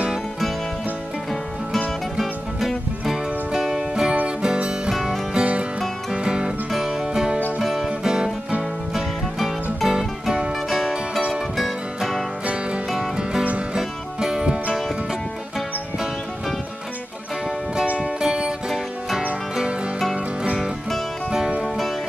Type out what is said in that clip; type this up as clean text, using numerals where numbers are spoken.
(no speech)